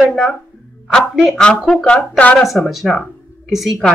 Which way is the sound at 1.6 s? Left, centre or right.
Centre.